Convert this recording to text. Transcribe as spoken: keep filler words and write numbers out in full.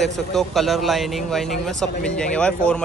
देख सकते हो colour lining wining में सब मिल जाएंगे भाई। फोर।